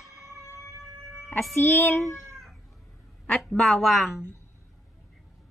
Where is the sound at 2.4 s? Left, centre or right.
Centre.